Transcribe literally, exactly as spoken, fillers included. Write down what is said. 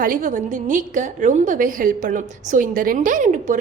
கழிவை வந்து நீக்க ரொம்பவே ஹெல்ப் பண்ணும். ஸோ இந்த ரெண்டே ரெண்டு பொருள்.